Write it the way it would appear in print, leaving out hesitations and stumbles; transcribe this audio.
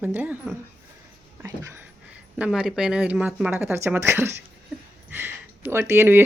ಬಂದರೆ ಹಾಂ ಆಯ್ತು. ನಮ್ಮ ಮಾರಿಪ್ಪ ಏನೋ ಇಲ್ಲಿ ಮಾತು ಮಾಡಕತ್ತಾರ ಚಮತ್ಕಾರ. ಒಟ್ಟು ಏನು.